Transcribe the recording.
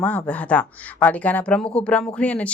આવ્યા હતા. પાલિકાના પ્રમુખ, ઉપપ્રમુખની અને